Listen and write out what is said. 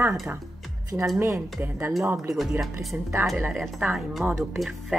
Finalmente dall'obbligo di rappresentare la realtà in modo perfetto.